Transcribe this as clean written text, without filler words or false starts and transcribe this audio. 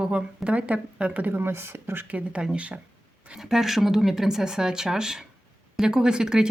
Давайте подивимось трошки детальніше. В першому домі принцеса чаш. Для когось відкриття.